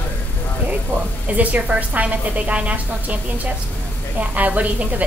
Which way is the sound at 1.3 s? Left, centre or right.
Right.